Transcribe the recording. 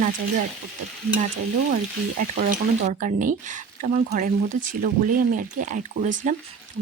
না চাইলেও আর কি অ্যাড করার কোনো দরকার নেই। এটা আমার ঘরের মধ্যে ছিল বলেই আমি আর কি অ্যাড করেছিলাম।